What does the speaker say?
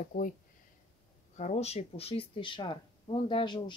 Такой хороший пушистый шар. Он даже уже.